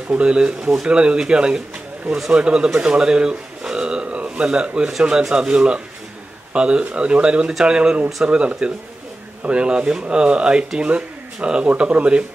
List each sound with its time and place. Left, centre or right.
0.1 s a man's voice: centre